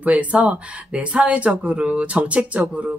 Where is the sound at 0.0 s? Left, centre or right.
Right.